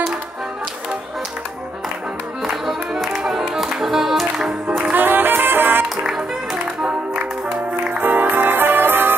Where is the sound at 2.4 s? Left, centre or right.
Centre.